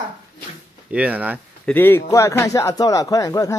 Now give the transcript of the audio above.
爷爷奶奶，弟弟过来看一下阿祖啦，快点过来看。